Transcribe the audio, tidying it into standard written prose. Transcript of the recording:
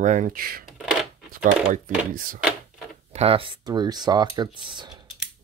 Wrench. It's got like these pass-through sockets.